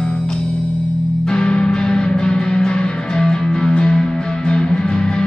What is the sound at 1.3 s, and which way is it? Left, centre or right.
Music, left.